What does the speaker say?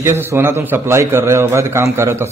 से सोना तुम सप्लाई कर रहे हो, अवैध काम कर रहे हो।